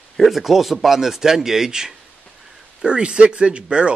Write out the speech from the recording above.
Here's a close-up on this 10 gauge. 36-inch barrel.